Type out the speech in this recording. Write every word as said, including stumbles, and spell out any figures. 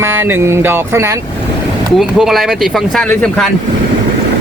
มาหนึ่งดอกเท่านั้น พวงมาลัย multifunction และที่สำคัญ